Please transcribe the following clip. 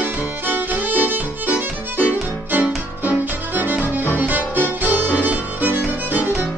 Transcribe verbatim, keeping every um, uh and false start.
(no speech)